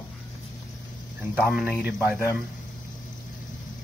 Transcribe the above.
And dominated by them.